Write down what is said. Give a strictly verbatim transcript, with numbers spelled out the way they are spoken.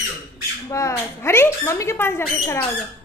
बस हरी मम्मी के पास जाके खड़ा हो जा।